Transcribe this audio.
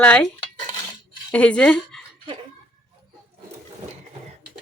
এই যে।